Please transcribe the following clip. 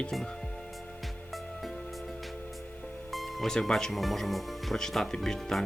Ось, як бачимо, можемо прочитати більш детально.